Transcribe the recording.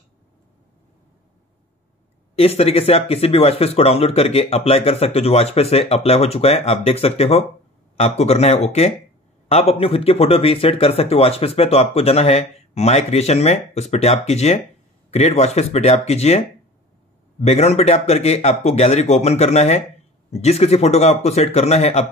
इस तरीके से आप किसी भी वॉच फेस को डाउनलोड करके अप्लाई कर सकते हो। जो वॉच फेस है अप्लाई हो चुका है, आप देख सकते हो। आपको करना है ओके। आप अपनी खुद की फोटो भी सेट कर सकते हो वॉच फेस पे। तो आपको जाना है माई क्रिएशन में, उस पर टैप कीजिए, create watch face पे टैप कीजिए, बैकग्राउंड पे टैप करके आपको गैलरी को ओपन करना है। जिस किसी फोटो का आपको सेट करना है आप।